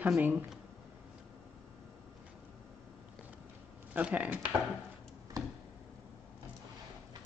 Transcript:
Coming. Okay.